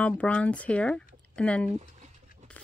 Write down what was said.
Bronze here, and then